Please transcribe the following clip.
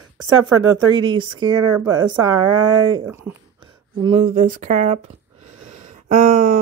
Except for the 3D scanner, but it's alright. Move this crap.